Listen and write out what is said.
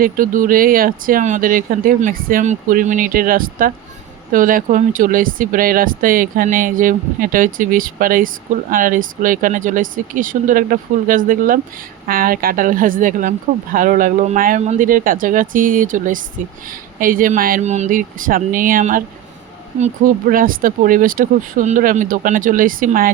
একটু দূরেই আছে আমাদের এখান থেকে, ম্যাক্সিমাম 20 মিনিটের রাস্তা। তো দেখো আমি চলে এসেছি প্রায় রাস্তায়। এখানে যে এটা হচ্ছে বিষপাড়া স্কুল, আর স্কুলে এখানে চলে এসেছি। কি সুন্দর একটা ফুল গাছ দেখলাম আর কাঁঠাল গাছ দেখলাম, খুব ভালো লাগলো। মায়ের মন্দিরের কাছাকাছি চলে এসেছি। এই যে মায়ের মন্দির সামনেই আমার। খুব রাস্তা পরিবেশটা খুব সুন্দর। আমি দোকানে চলে এসেছি মায়ের।